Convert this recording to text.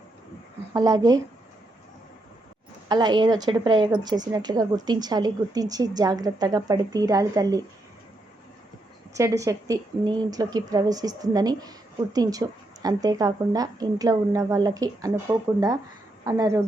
అలాగే అలా ఏదో చెడు ప్రయోగం చేసినట్లుగా గుర్తించాలి. గుర్తించి జాగ్రత్తగా పడి తీరాలి తల్లి. చెడు శక్తి నీ ఇంట్లోకి ప్రవేశిస్తుందని గుర్తించు. అంతేకాకుండా ఇంట్లో ఉన్న వాళ్ళకి అనుకోకుండా అనారోగ్యం.